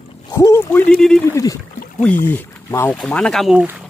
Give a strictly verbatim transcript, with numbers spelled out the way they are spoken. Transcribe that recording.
Huh, wih, di, di, di, di, di. Wih, mau kemana kamu?